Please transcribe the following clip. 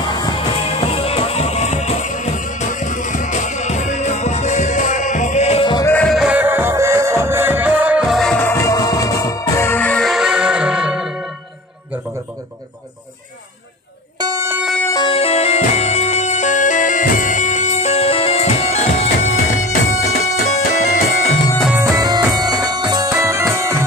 Garba.